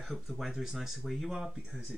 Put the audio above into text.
I hope the weather is nicer where you are because